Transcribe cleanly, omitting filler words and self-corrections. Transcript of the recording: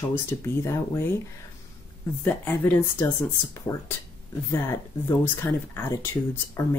Chose to be that way. The evidence doesn't support that those kind of attitudes are